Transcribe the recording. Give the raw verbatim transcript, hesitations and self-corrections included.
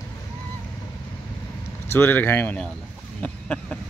चोरेर खाएँ भने होला।